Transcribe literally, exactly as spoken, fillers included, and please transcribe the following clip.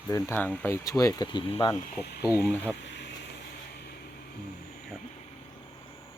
เดินทางไปช่วยกฐินบ้านกกตูมนะครับ อืมครับ